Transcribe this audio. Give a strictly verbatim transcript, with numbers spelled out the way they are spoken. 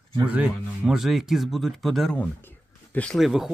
Може, Червоному. може, якісь будуть подарунки. Пішли, виходимо.